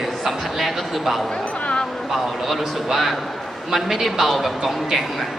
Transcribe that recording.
สัมผัสแรกก็คือเบา เบาแล้วก็รู้สึกว่ามันไม่ได้เบาแบบก๊องแก๊งอะ